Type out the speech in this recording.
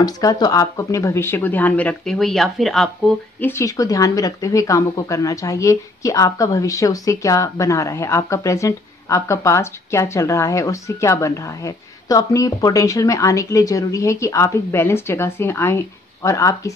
का, तो आपको अपने भविष्य को ध्यान में रखते हुए या फिर आपको इस चीज को ध्यान में रखते हुए कामों को करना चाहिए कि आपका भविष्य उससे क्या बना रहा है, आपका प्रेजेंट, आपका पास्ट क्या चल रहा है, उससे क्या बन रहा है। तो अपनी पोटेंशियल में आने के लिए जरूरी है कि आप एक बैलेंस जगह से आए और आप किसी